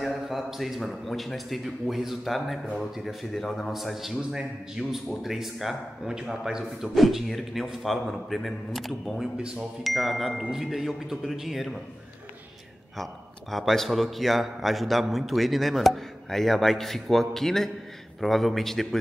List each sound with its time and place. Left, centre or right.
0.0 s a man's voice: centre
4.2 s a man's voice: centre
4.7 s a man's voice: centre
12.9 s a man's voice: centre